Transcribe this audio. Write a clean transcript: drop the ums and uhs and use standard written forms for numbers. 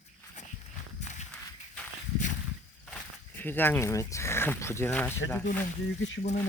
회장님이 참 부지런하시다. 제주도는 이제 이렇게 심어놓은.